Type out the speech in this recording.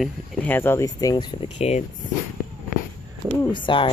It has all these things for the kids. Ooh, sorry.